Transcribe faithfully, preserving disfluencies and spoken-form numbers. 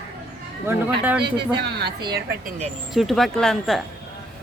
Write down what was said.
వండుకుంటామండి చుట్టు చీడ పట్టిందని. చుట్టుపక్కల అంతా.